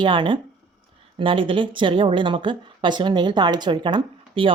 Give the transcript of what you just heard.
ആണ്. എന്നാൽ ഇതിൽ ചെറിയ ഉള്ളി നമുക്ക് പശുവിൻ നെയ്യിൽ താളിച്ചൊഴിക്കണം. തീ.